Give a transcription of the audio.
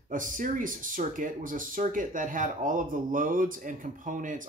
A series circuit was a circuit that had all of the loads and components